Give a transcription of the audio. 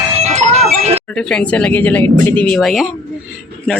ನೋಡ್ರಿ friends, luggage ಎಲ್ಲ ಇಟ್ಬಿಟ್ಟಿದ್ದೀವಿ ಇವಾಗ. ನೋಡಿ.